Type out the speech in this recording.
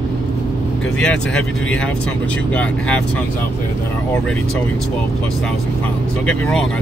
Because yeah, it's a heavy duty half ton, but you got half tons out there that are already towing 12 plus thousand pounds. Don't get me wrong, I